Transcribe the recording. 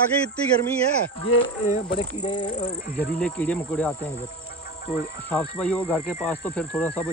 आगे इतनी गर्मी है। ये बड़े कीड़े, जहरीले कीड़े मकोड़े आते हैं इधर, तो साफ सफाई हो घर के पास तो फिर थोड़ा सा।